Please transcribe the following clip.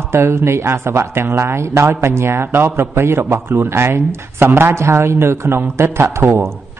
ទៅនៃអាសវៈទាំងឡាយដោយបញ្ញាដ៏ប្រពៃរបស់ខ្លួនឯង សម្រេចហើយនៅក្នុងទិដ្ឋធម៌។